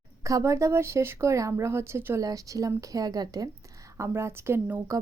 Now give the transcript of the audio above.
খাবার দাবার শেষ করে আমরা হচ্ছে চলে আসছিলাম খেয়াঘাটে। আমরা আজকে নৌকা।